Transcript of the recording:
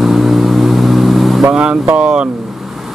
Bang Anton.